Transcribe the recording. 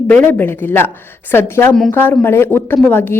ಬೆಳೆ ಬೆಳೆದಿಲ್ಲ. ಸದ್ಯ ಮುಂಗಾರು ಮಳೆ ಉತ್ತಮವಾಗಿ.